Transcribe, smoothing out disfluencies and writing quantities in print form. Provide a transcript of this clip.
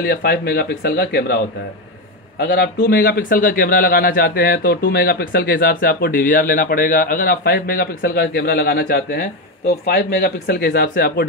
या 5 मेगापिक्सल का कैमरा होता है। अगर आप 2 मेगापिक्सल का कैमरा लगाना चाहते हैं तो 2 मेगापिक्सल के हिसाब से आपको DVR लेना पड़ेगा। अगर आप 5 मेगापिक्सल का कैमरा लगाना चाहते हैं तो 5 मेगापिक्सल के हिसाब से आपको।